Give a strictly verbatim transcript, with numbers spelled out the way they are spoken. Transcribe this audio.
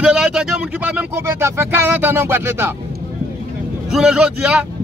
De la, il y a des gens qui pas même compétent, fait quarante ans dans la boîte l'État. Journée aujourd'hui,